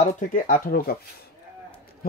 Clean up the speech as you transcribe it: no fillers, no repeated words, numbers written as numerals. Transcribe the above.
12 থেকে 18 কাপ।